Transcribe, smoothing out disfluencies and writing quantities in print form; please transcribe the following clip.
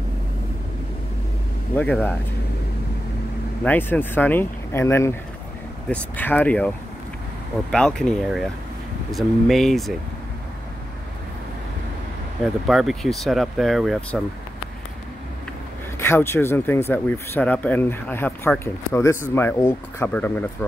Look at that. Nice and sunny, and then this patio or balcony area is amazing. We have the barbecue set up there. We have some couches and things that we've set up, and I have parking. So this is my old cupboard I'm going to throw.